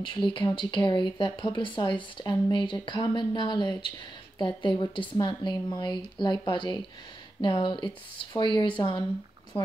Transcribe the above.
Tralee, County Kerry, that publicised and made it common knowledge that they were dismantling my Lightbody. Now, it's 4 years on,